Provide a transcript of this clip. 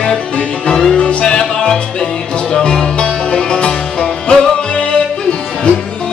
Pretty girls have hearts made of stone. Oh, yeah, blue.